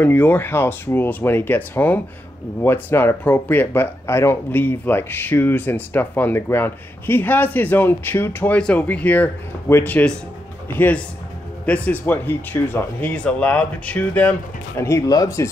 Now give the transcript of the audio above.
Your house rules when he gets home, what's not appropriate, but I don't leave like shoes and stuff on the ground. He has his own chew toys over here, which is his, this is what he chews on. He's allowed to chew them, and he loves his